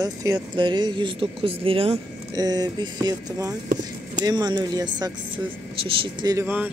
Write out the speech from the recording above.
Fiyatları 109 lira bir fiyatı var. Ve manolya saksı çeşitleri var.